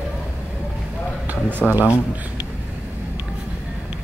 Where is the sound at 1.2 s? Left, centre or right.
Right.